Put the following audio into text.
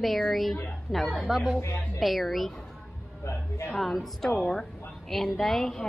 Bubbleberry store, and they